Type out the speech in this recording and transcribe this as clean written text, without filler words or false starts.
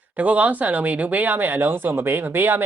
တကိုယ်ကောင်းဆန်လုံးပြီးလူပေးရမယ့်အလုံးဆိုမပေးမပေးရမယ့်။